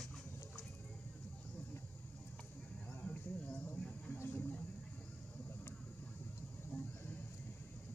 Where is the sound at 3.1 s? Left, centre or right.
Left.